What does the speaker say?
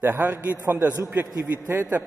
Der Herr geht von der Subjektivität der